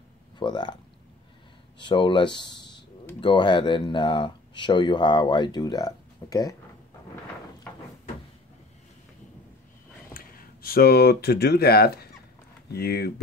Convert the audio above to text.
for that. So let's go ahead and show you how I do that, okay? So to do that, you